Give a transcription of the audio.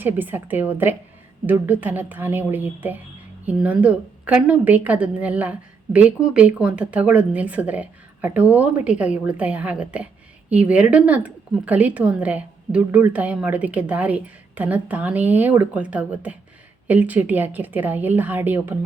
ಬಿಸಾಕ್ತೆ ಹೋದರೆ ದುಡ್ಡು ತನ್ನ ತಾನೇ ಉಳಿಯುತ್ತೆ. ಇನ್ನೊಂದು, ಕಣ್ಣು ಬೇಕಾದದನ್ನೆಲ್ಲ ಬೇಕು ಬೇಕು ಅಂತ ತಗೊಳ್ಳೋದು ನಿಲ್ಲಿಸಿದ್ರೆ ಆಟೋಮೆಟಿಕ್ಕಾಗಿ ಉಳಿತಾಯ ಆಗುತ್ತೆ. ಇವೆರಡನ್ನ ಕಲೀತು ಅಂದರೆ ದುಡ್ಡು ಉಳಿತಾಯ ಮಾಡೋದಕ್ಕೆ ದಾರಿ ತನ್ನ ತಾನೇ ಹುಡ್ಕೊಳ್ತಾ ಹೋಗುತ್ತೆ. ಎಲ್ಲಿ ಚೀಟಿ ಹಾಕಿರ್ತೀರ, ಎಲ್ಲಿ RD open.